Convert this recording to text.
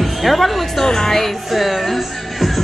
Everybody looks so nice.